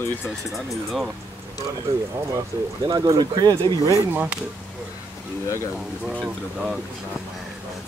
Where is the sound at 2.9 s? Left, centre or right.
Right.